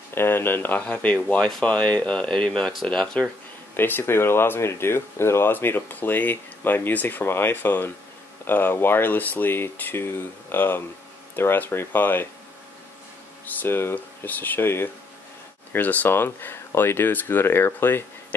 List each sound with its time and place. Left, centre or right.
0.1 s speech: left; by 3.3 s centre
3.7 s speech: left
13.5 s speech: left
13.9 s speech: left